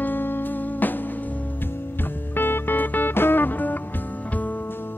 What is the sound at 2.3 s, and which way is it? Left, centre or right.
Music, left.